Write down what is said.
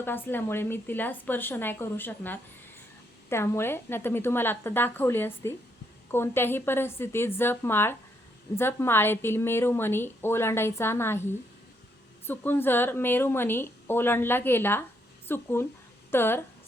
असल्यामुळे मी तिला स्पर्श नाही करू शकणार, त्यामुळे नाही तर मी तुम्हाला आत्ता दाखवली असती. कोणत्याही परिस्थितीत जपमाळेतील मेरुमणी ओलांडायचा नाही. चुकून जर मेरुमणी ओलांडला गेला चुकून तर.